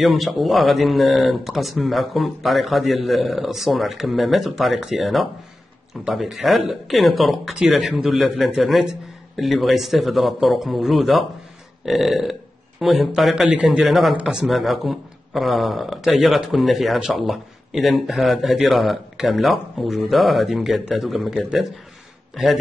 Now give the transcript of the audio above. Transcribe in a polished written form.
اليوم ان شاء الله غادي نتقاسم معكم الطريقة ديال صنع الكمامات بطريقتي أنا. بطبيعة الحال كاينين طرق كثيرة الحمد لله في الإنترنت، اللي بغى يستافد راه الطرق موجودة. المهم الطريقة اللي كندير أنا غنتقاسمها معكم، راه حتى هي غتكون نافعة ان شاء الله. إذا هذه راه كاملة موجودة، هذه مقادات وكما مقادات. هذه.